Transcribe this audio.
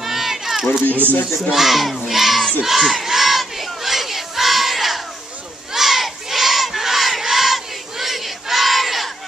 Will be second down and 6.